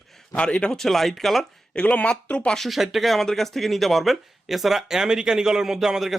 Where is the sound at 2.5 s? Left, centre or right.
Centre.